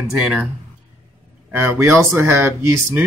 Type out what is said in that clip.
Container. We also have yeast.